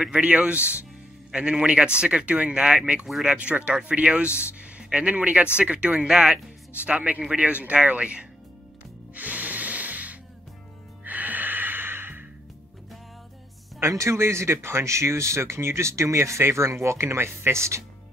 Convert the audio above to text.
Videos, and then when he got sick of doing that, make weird abstract art videos, and then when he got sick of doing that, stop making videos entirely. I'm too lazy to punch you, so can you just do me a favor and walk into my fist?